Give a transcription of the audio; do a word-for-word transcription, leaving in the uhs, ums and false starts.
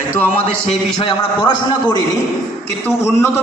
তো আমাদের সেই বিষয়ে আমরা পড়াশোনা করিনি, কিন্তু উন্নত।